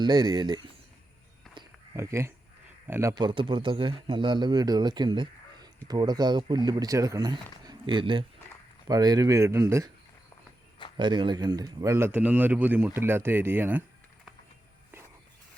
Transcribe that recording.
ഏരിയയിൽ. ഓക്കെ, അതിന്റെ അപ്പുറത്ത് ഇപ്പുറത്തൊക്കെ നല്ല നല്ല വീടുകളൊക്കെ ഉണ്ട്. ഇപ്പോൾ ഇവിടെ ആകെ പുല്ല് പിടിച്ച് കിടക്കണ. ഇതിൽ പഴയൊരു വീടുണ്ട്, കാര്യങ്ങളൊക്കെ ഉണ്ട്. വെള്ളത്തിനൊന്നും ഒരു ബുദ്ധിമുട്ടില്ലാത്ത ഏരിയയാണ്.